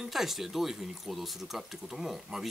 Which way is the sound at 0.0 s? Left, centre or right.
Centre.